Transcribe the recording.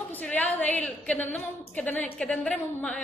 Posibilidades de ir, que tendremos.